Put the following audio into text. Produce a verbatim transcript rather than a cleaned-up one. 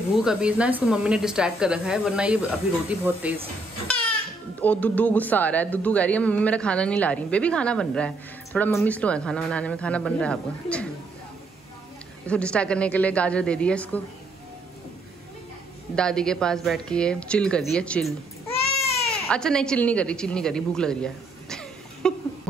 भूख अभी ना इसको मम्मी ने डिस्ट्रैक्ट कर रखा है, वरना ये अभी रोती बहुत तेज। ओ दुद्दू गुस्सा आ रहा है, दुद्दू कह रही है मम्मी मेरा खाना नहीं ला रही। बेबी खाना बन रहा है, थोड़ा मम्मी स्लो है खाना बनाने में, खाना बन रहा है आपको। इसको डिस्ट्रैक्ट करने के लिए गाजर दे दी है इसको। दादी के पास बैठ के ये चिल कर रही है, चिल। अच्छा नहीं चिल नहीं कर रही, चिल नहीं कर रही, भूख लग रही है।